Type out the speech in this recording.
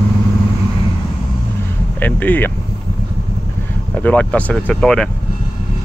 En tiedä. Täytyy laittaa se nyt se toinen.